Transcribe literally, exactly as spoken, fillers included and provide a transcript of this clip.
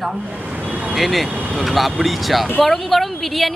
এনে তোর রাবড়ি চা। গরম গরম বিরিয়ানি।